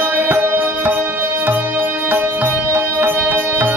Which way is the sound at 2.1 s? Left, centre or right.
Right.